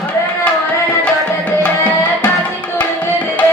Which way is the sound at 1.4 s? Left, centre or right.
Left.